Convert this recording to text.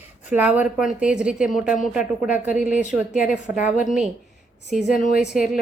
Flower પણ તે જ રીતે મોટા મોટા ટુકડા કરી લઈશું. અત્યારે ફ્લાવરની સિઝન હોય છે એટલે.